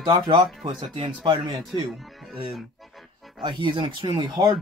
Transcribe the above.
Dr. Octopus at the end of Spider-Man 2. He is an extremely hard